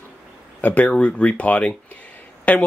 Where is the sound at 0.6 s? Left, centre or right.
Left.